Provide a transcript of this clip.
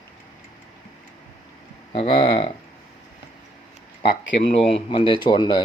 แล้วก็ ปักเข็มลงมันจะชนเลย